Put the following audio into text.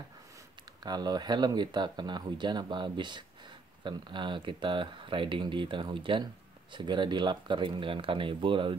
Kalau helm kita kena hujan, apa habis kita riding di tengah hujan, segera dilap kering dengan kanebo lalu